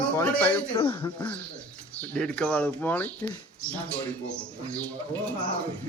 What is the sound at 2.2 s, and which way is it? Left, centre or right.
Speech, centre.